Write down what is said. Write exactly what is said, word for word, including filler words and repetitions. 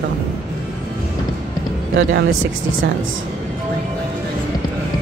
Go down to sixty cents.